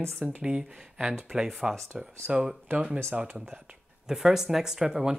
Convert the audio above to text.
Instantly and play faster. So don't miss out on that. The first neckstrap I want